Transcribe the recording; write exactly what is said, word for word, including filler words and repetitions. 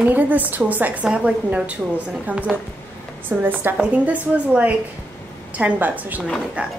I needed this tool set because I have like no tools, and it comes with some of this stuff. I think this was like ten bucks or something like that.